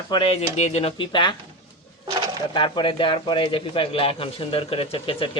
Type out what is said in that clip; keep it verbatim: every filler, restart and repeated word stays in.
তারপরে এই যে দিয়ে দিল পিপা। তো তারপরে দেওয়ার পরে এই যে পিপাগুলো এখন সুন্দর করে চটকে চটকে।